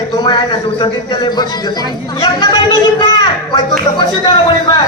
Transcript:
तो माझ्या ना उत्तर देत त्याला बक्षीस देतो. एक नंबर मी जिंकणार. पण तो बक्षीस द्यायला पडेल.